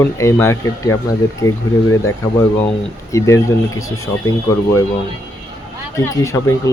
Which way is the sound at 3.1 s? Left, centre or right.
Centre.